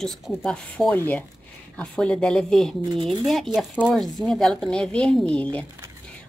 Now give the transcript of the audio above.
Desculpa, a folha. A folha dela é vermelha e a florzinha dela também é vermelha.